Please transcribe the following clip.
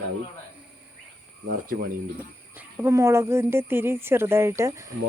നിറച്ച് പണിയും പിടിക്കും. അപ്പോൾ മുളകിന്റെ തിരി ചെറുതായിട്ട്.